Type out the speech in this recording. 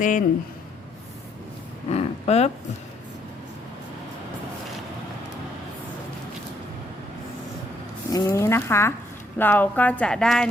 น ปึ๊บ อย่างนี้นะคะ เราก็จะได้